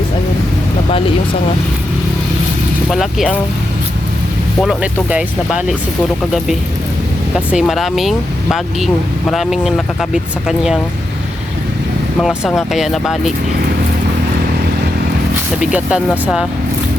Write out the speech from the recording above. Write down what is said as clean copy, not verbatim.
Ayun, nabali yung sanga. So, malaki ang puno nito, guys, nabali siguro kagabi. Kasi maraming baging, maraming nakakabit sa kanyang mga sanga kaya nabali. Nabigatan na sa.